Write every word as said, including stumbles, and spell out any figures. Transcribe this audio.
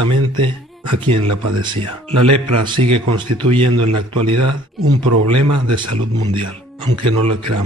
A quien la padecía. La lepra sigue constituyendo en la actualidad un problema de salud mundial, aunque no lo creamos.